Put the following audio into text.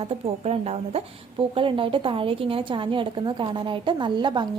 പൂക്കളുണ്ടാവുന്നത്. പൂക്കളുണ്ടായിട്ട് താഴേക്ക് ഇങ്ങനെ ചാഞ്ഞു കിടക്കുന്നത് കാണാനായിട്ട് നല്ല ഭംഗി.